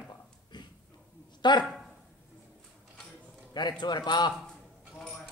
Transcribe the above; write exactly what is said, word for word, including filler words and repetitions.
Start! Kädet suorempaa.